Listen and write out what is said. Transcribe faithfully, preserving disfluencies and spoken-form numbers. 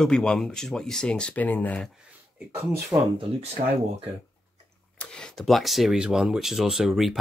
Obi-Wan, which is what you're seeing spinning there, it comes from the Luke Skywalker, the Black Series one, which is also repackaged.